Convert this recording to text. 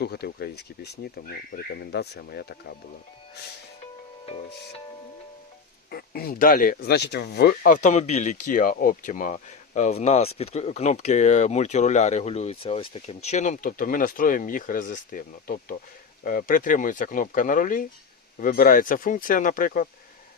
Слухати українські пісні, тому рекомендація моя така була. Ось. Далі, значить, в автомобілі Kia Optima в нас під кнопки мультируля регулюються ось таким чином, тобто ми настроїмо їх резистивно. Тобто притримується кнопка на рулі, вибирається функція, наприклад.